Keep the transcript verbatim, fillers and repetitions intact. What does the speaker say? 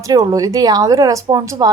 ഉള്ളൂ. ഇത് യാതൊരു റെസ്പോൺസും.